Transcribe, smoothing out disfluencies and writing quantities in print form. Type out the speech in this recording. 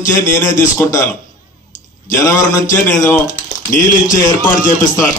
నేనే తీసుకుంటాను. జనవరి నుంచే నేను నీళ్ళు ఇచ్చే ఏర్పాటు చేపిస్తాను.